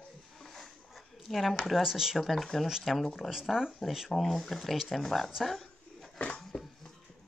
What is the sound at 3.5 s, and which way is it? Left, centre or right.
Speech, centre.